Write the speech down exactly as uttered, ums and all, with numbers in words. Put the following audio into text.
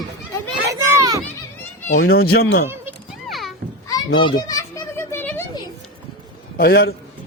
Evet. Oyun oynayacağım mı? Bitti mi? Ne oldu? Başka bir gün verebilir miyiz? Eğer.